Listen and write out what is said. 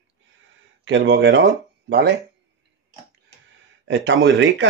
Que el boquerón, ¿vale? Está muy rica.